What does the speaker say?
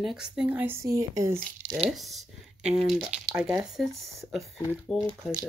Next thing I see is this, and I guess it's a food bowl because it